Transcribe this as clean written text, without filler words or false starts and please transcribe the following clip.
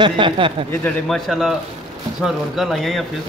یہ جڑے ماشاءاللہ تساں رونقاں لائیاں یا فیس۔